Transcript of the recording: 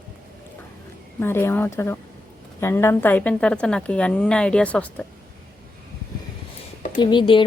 మరి ఏమవుతుందో, ఎండంతా అయిపోయిన తర్వాత నాకు అన్ని ఐడియాస్ వస్తాయి. ఇవి.